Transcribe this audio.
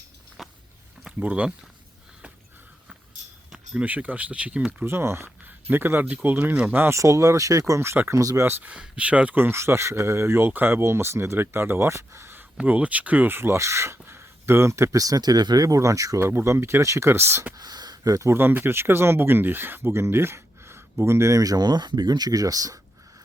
Buradan. Güneşe karşı da çekim yapıyoruz ama ne kadar dik olduğunu bilmiyorum. Ha, sollara şey koymuşlar. Kırmızı beyaz işaret koymuşlar. Yol kaybolmasın diye direkler de var. Bu yolu çıkıyorlar. Dağın tepesine, teleferiğe buradan çıkıyorlar. Buradan bir kere çıkarız. Evet, buradan bir kere çıkarız ama bugün değil. Bugün değil. Bugün denemeyeceğim onu. Bir gün çıkacağız.